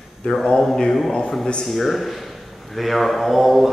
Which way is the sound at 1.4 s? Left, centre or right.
Centre.